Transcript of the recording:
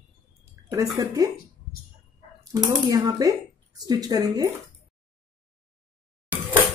Press करके हम लोग यहाँ पे स्टिच करेंगे।